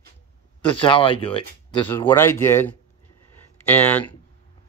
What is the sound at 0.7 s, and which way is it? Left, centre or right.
Speech, centre.